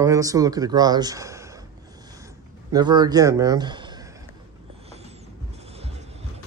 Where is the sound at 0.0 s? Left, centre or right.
Centre.